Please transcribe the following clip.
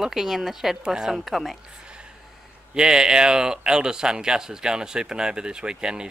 Looking in the shed for some comics. Yeah, our eldest son Gus is going to Supanova this weekend.